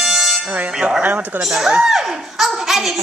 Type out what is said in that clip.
All right, I don't have to go that way. Oh, and it